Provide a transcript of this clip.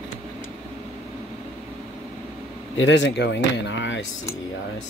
It isn't going in. I see.